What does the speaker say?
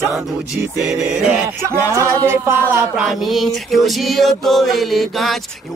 De tereré. E ela vem falar pra mim que hoje eu tô elegante.